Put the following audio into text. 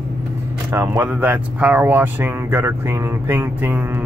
Whether that's power washing, gutter cleaning, painting,